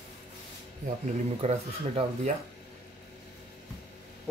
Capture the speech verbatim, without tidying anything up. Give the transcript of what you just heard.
ये आपने नींबू का रस इसमें डाल दिया।